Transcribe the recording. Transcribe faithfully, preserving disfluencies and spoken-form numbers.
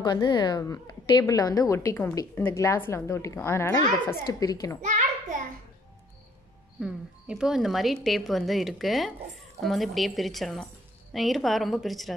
வந்து டேபிளில் வந்து ஒட்டிக்கும், அப்படி இந்த கிளாஸில் வந்து ஒட்டிக்கும். அதனால் இதை ஃபஸ்ட்டு பிரிக்கணும். ம் இப்போது இந்த மாதிரி டேப் வந்து இருக்குது. நம்ம வந்து இப்படியே பிரிச்சிடணும். இருப்பா, ரொம்ப பிரிச்சிடாத.